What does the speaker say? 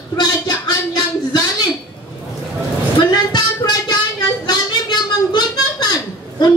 Kerajaan yang zalim. Menentang kerajaan yang zalim yang menggunakan.